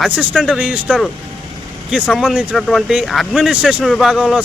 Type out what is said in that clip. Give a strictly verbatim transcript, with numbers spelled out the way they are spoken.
Assistant రిజిస్టర్కి సంబంధించినటువంటి administration విభాగంలో.